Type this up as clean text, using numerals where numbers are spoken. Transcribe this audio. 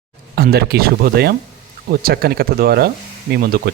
అందరికీ శుభోదయం. ఓ చక్కని కథ ద్వారా మీ ముందుకు.